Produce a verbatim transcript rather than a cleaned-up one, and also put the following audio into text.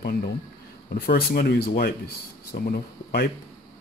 And down. But the first thing I'm gonna do is wipe this. So I'm gonna wipe.